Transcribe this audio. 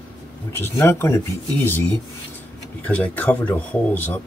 Which is not going to be easy because I covered the holes up.